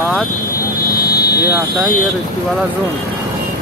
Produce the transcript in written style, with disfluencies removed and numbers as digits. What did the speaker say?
बाद ये आता है ये रिक्शे वाला जोन।